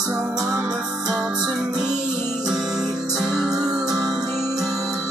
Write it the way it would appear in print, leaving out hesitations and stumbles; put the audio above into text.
So wonderful to me, to me.